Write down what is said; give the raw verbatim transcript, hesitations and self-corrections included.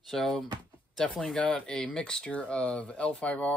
So definitely got a mixture of L five R.